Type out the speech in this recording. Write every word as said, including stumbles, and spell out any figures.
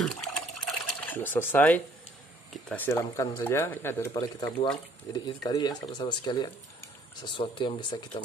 Sudah selesai, kita siramkan saja ya daripada kita buang. Jadi itu tadi ya sahabat-sahabat sekalian, sesuatu yang bisa kita